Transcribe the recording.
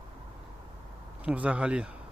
Взагалі.